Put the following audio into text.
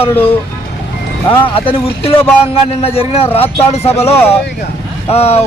అతని వృత్తిలో భాగంగా నిన్న జరిగిన రాప్తాడు సభలో.